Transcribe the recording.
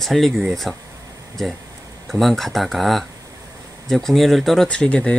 살리기 위해서 이제 도망가다가 이제 궁예를 떨어뜨리게 돼요.